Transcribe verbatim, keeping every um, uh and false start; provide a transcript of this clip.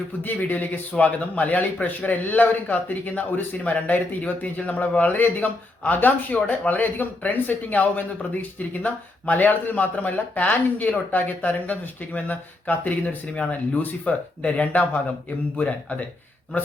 പുതിയ വീഡിയോയിലേക്ക് സ്വാഗതം. മലയാളി പ്രേക്ഷകരെല്ലാവരും കാത്തിരിക്കുന്ന ഒരു സിനിമ, രണ്ടായിരത്തി ഇരുപത്തിയഞ്ചിൽ നമ്മളെ വളരെയധികം ആകാംക്ഷയോടെ വളരെയധികം ട്രെൻഡ് സെറ്റിംഗ് ആവുമെന്ന് പ്രതീക്ഷിച്ചിരിക്കുന്ന, മലയാളത്തിൽ മാത്രമല്ല പാൻ ഇന്ത്യയിൽ ഒട്ടാകെ തരംഗം സൃഷ്ടിക്കുമെന്ന് കാത്തിരിക്കുന്ന ഒരു സിനിമയാണ് ലൂസിഫറിന്റെ രണ്ടാം ഭാഗം എമ്പുരാൻ. അതെ, നമ്മുടെ.